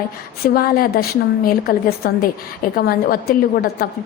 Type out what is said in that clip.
శివాలయ దర్శనం మేలు కలిగిస్తుంది. ఇక ఒత్తిళ్ళు కూడా తప్పి.